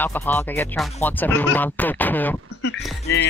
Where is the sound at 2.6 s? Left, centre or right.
Left.